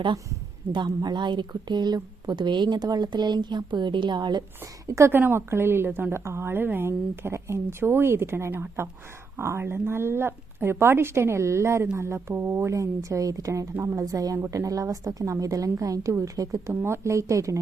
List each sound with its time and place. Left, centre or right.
0.7 s speech: right
4.9 s a woman's voice: right